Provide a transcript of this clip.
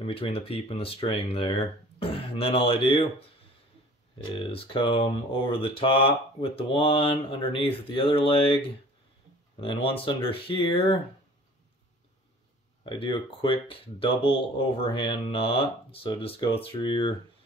In between the peep and the string there. And then all I do is come over the top with the one, underneath with the other leg, and then once under here, I do a quick double overhand knot. So just go through your